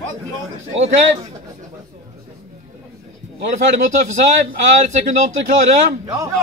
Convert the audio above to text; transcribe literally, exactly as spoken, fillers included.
Ok. Nå er det ferdig med å tøffe seg. Er sekundanter klare? Ja.